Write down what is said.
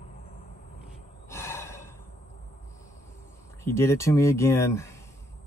He did it to me again.